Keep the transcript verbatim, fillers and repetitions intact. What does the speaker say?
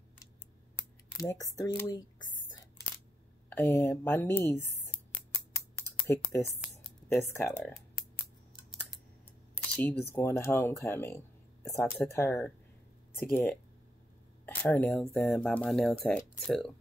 Next three weeks. And my niece picked this, this color. She was going to homecoming, so I took her to get her nails done by my nail tech too.